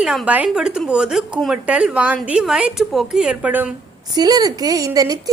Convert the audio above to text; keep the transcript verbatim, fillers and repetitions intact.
நாம் பயன்படுத்தும் போது குமட்டல், வாந்தி, வயிற்றுப்போக்கு ஏற்படும். சிலருக்கு இந்த நித்திய.